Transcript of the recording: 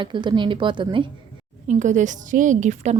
నిండిపోతుంది. ఇంకోది వచ్చి గిఫ్ట్.